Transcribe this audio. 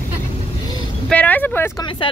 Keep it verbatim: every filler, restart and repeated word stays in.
Pero eso puedes comenzar.